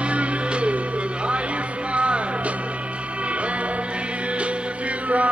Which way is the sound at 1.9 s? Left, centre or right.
Right.